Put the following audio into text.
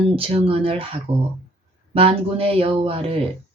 증언을 하고 만군의 여호와를.